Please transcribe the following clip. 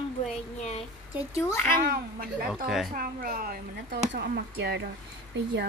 Về nhà cho chú anh. Xong, mình đã tô xong rồi, mình đã tô xong ông mặt trời rồi. Bây giờ.